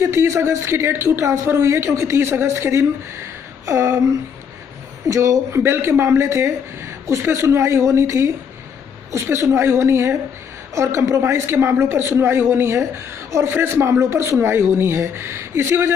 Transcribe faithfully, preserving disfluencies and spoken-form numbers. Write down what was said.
तीस अगस्त की डेट क्यों ट्रांसफ़र हुई है? क्योंकि तीस अगस्त के दिन जो बेल के मामले थे उस पर सुनवाई होनी थी, उस पर सुनवाई होनी है और कंप्रोमाइज़ के मामलों पर सुनवाई होनी है और फ्रेश मामलों पर सुनवाई होनी है। इसी वजह।